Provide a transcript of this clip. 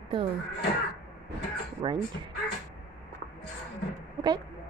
The wrench. Okay.